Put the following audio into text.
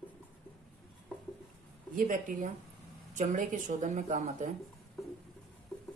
ये बैक्टीरिया चमड़े के शोधन में काम आते हैं।